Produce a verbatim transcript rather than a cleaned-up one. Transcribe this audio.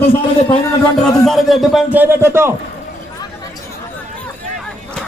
రథసారథి పైన ఉన్నటువంటి రథసారథి ఎడ్డు పైన చేయబెట్టద్దు.